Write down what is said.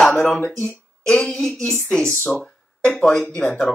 Cameron, egli stesso, e poi diventa Robert.